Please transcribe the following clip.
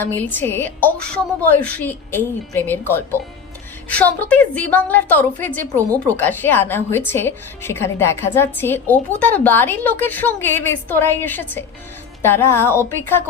মিলছে অসমবয়সী এই প্রেমের গল্প। সম্প্রতি জি বাংলার তরফে যে প্রোমো প্রকাশ্যে আনা হয়েছে, সেখানে দেখা যাচ্ছে অপু তার বাড়ির লোকের সঙ্গে রেস্তোরাঁয় এসেছে। তারা অপেক্ষা।